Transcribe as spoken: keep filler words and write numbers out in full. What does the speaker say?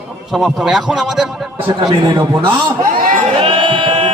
সমাপ্ত হবে। এখন আমাদের সেটা মেনে নেবো না।